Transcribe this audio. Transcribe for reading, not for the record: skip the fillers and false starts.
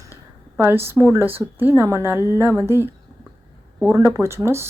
Pulse மோடில் சுற்றி நம்ம நல்லா வந்து உருண்டை பிடிச்சோம்னா.